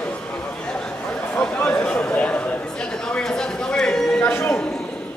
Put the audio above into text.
Acerta, Cauê, acerta, Cauê. Cachorro.